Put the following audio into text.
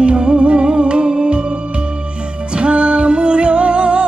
참으려.